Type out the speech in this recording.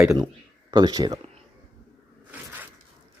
ആയിരുന്നു പ്രതിഷേധം.